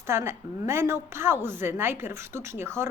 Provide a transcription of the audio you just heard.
Stan menopauzy. Najpierw sztucznie.